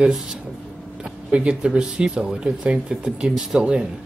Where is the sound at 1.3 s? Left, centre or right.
Centre.